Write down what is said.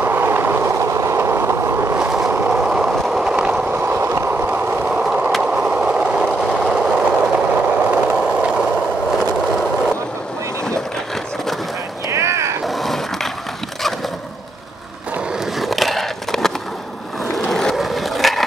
Yeah!